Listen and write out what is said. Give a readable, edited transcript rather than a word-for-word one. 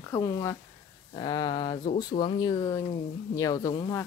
Không rũ xuống như nhiều giống hoa.